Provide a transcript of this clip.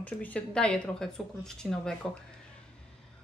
Oczywiście daję trochę cukru trzcinowego.